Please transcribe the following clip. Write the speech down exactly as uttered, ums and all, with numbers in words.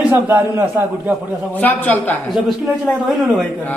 सब दारू नशा गुटखा फुटका सब वही सब चलता है। जब स्कूल नहीं चलेगा तो वही लो भाई।